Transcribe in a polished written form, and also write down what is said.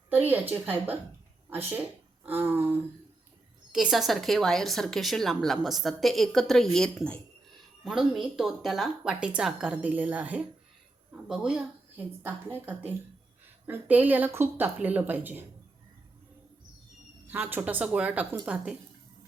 तरी याचे फायबर असे केसासारखे, वायरसारखे असे लांब लांब असतात, ते एकत्र येत नाही. म्हणून मी त्याला वाटीचा आकार दिलेला आहे. बघूया हे तापलं आहे का ते. आणि तेल याला खूप तापलेलं पाहिजे. हा छोटासा गोळा टाकून पाहते.